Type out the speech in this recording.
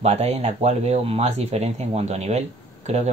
Batalla en la cual veo más diferencia en cuanto a nivel. Creo que